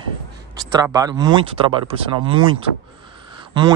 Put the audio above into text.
De trabalho, muito trabalho por sinal, muito. Muito.